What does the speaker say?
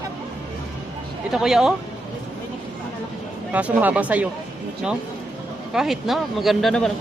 Ito kuya, oh. Kaso mahaba sa'yo, no? Kahit na, maganda naman.